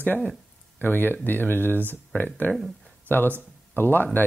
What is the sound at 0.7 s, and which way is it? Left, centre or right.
Speech, left.